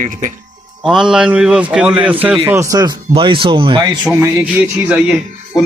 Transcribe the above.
Rate पे। Online viewers के लिए सिर्फ और सिर्फ 2200 में। 2200 में। एक ये चीज आई है।